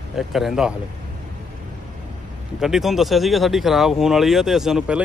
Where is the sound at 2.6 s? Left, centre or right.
Centre.